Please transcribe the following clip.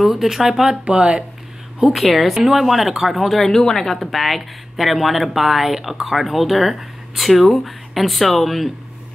The tripod, but who cares? I knew I wanted a card holder. I knew when I got the bag that I wanted to buy a card holder too. And so